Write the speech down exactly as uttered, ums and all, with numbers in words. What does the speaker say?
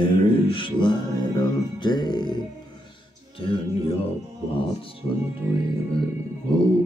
Irish light of day, turn your thoughts and.